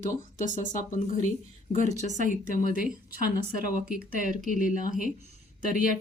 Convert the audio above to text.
तसंच आपण घरी घरच्या साहित्यामध्ये छान असा रवा केक तयार केलेला आहे. तर या.